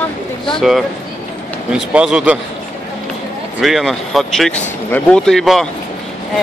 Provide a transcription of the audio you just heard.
Viņas pazuda viena hot chicks nebūtībā.